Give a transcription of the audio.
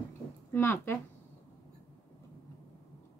มากเลย